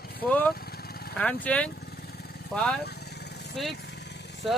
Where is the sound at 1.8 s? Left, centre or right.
Left.